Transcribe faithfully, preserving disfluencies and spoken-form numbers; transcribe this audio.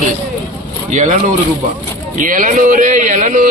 எழுநூறு ரூபாய். எழுநூறு, எழுநூறு.